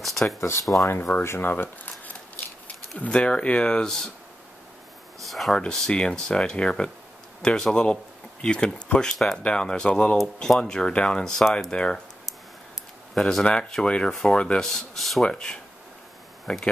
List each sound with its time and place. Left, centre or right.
0.0 s a sound: centre
0.4 s speech: left
1.1 s speech: centre
1.4 s speech: left
3.1 s speech: centre
5.3 s speech: centre
5.6 s speech: centre
13.1 s speech: centre
15.2 s speech: centre